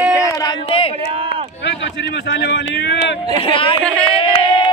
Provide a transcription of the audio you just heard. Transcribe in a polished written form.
कचरी मसाले वाली।